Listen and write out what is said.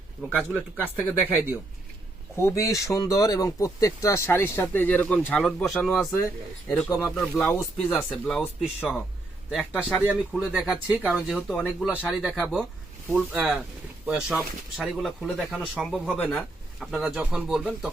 এবং কাজগুলো একটু কাছ থেকে দেখাই দিও, খুবই সুন্দর। এবং প্রত্যেকটা শাড়ির সাথে যেরকম ঝালট বসানো আছে, এরকম আপনার ব্লাউজ পিস আছে, ব্লাউজ পিস সহ। তো একটা শাড়ি আমি খুলে দেখাচ্ছি, কারণ যেহেতু অনেকগুলো শাড়ি দেখাবো, ফুল সব শাড়িগুলো খুলে দেখানো সম্ভব হবে না। আপনারা যখন বলবেন তখন।